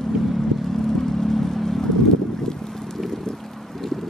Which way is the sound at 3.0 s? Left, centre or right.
Centre.